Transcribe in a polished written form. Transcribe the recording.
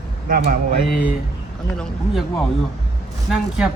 หน้ามาบ่ไหว ไอ้ เอาเงินลง ผมอยากบอกอยู่ นั่งแคบ